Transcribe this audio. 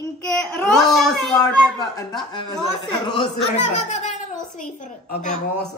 എനിക്ക് rose wallpaper. എന്താ? Rose. അതാണ് rose wafer. Okay, rose.